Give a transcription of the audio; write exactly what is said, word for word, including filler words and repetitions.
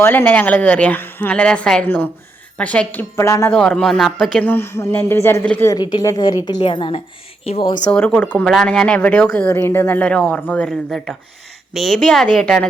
തന്നെ ഞങ്ങൾ കയറിയ നല്ല രസമായിരുന്നു. പക്ഷേ എനിക്ക് ഇപ്പോഴാണ് അത് ഓർമ്മ വന്നത്. അപ്പയ്ക്കൊന്നും മുന്നേ എന്റെ വിചാരത്തിൽ കയറിയിട്ടില്ല കയറിയിട്ടില്ല എന്നാണ്. ഈ വോയിസ് ഓവർ കൊടുക്കുമ്പോഴാണ് ഞാൻ എവിടെയോ കയറിയിട്ടുണ്ട് എന്നുള്ളൊരു ഓർമ്മ വരുന്നത് കേട്ടോ. ബേബി ആദ്യമായിട്ടാണ്.